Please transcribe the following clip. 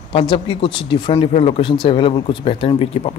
पंजाब की कुछ different different location से अवेलेबल कुछ बेहतरीन ब्रीड की।